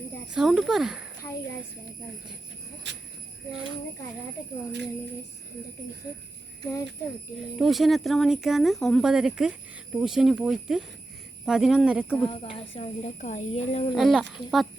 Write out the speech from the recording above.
Sound പറ. Hi guys, welcome. ഞാനിന്ന് കരാട്ടയ്ക്ക് വന്നതാണ് ഗൈസ്. എന്റെ ട്യൂഷൻ നേരത്തെ വിട്ടില്ല. ട്യൂഷൻ എത്ര മണിക്കാണ്? 9:30-ക്ക് ട്യൂഷന് പോയിട്ട് 11:30-ക്ക്. ഗായ്സ്, എന്റെ കൈയെല്ലാം അല്ല, 10.